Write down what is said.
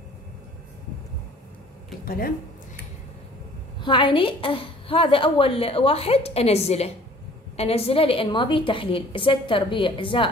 القلم. ها عيني، هذا أول واحد أنزله لأن ما بيه تحليل. Z تربيع زائد.